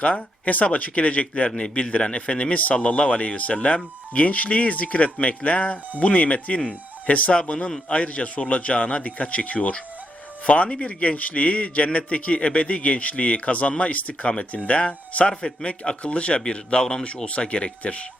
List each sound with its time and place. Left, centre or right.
0.0 s a man's voice: left
1.5 s a man's voice: left
7.5 s a man's voice: left